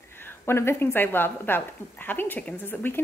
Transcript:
One of the things I love about having chickens is that we can